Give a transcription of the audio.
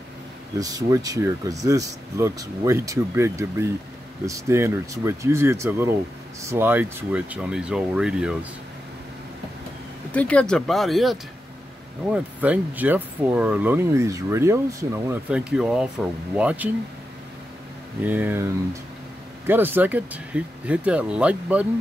this switch here, because this looks way too big to be the standard switch. Usually it's a little slide switch on these old radios. I think that's about it. I want to thank Jeff for loaning me these radios, and I want to thank you all for watching. And got a second, hit that like button.